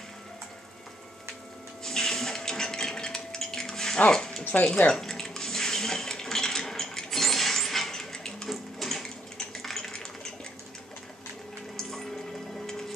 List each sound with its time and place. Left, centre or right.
1.9 s a sound: centre
4.5 s speech: left
4.9 s dishes: centre
8.5 s sewing machine: centre
11.7 s music: centre